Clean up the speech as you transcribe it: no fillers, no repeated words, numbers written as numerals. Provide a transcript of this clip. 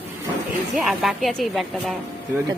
এই যে, আর বাকি আছে এই ব্যাগটা, দাঁড়া।